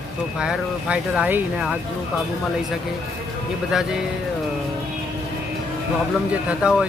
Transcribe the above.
તો fire fighter આવીને આગનું કાબૂમાં લઈ શકે. એ બધા જે પ્રોબ્લેમ જે થતા હોય.